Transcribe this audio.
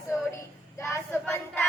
सोडी दासपंता.